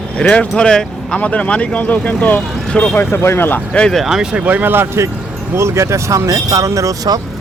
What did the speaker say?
রেশ ধরে আমাদের মানিকগঞ্জেও কিন্তু শুরু হয়েছে বইমেলা। এই যে আমি সেই বইমেলার ঠিক মূল গেটের সামনে, তারুণ্যের উৎসব।